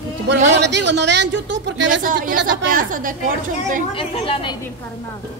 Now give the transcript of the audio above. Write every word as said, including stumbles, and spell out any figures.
Bueno, yo les digo, no vean YouTube porque a veces YouTube les da pedazos de corcho. Esta es la Neidy encarnada.